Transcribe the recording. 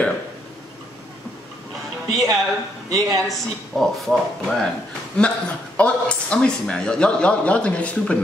B-L-A-N-C. Oh fuck, bland. No, no. Oh, let me see, man. Y'all think I'm stupid.